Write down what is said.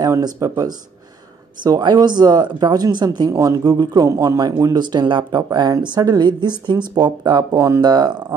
Awareness purpose. So I was browsing something on Google Chrome on my Windows 10 laptop, and suddenly these things popped up on the